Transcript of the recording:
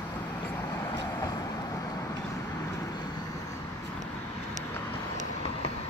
(no speech)